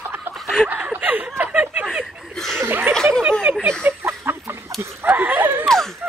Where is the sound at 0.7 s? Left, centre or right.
Right.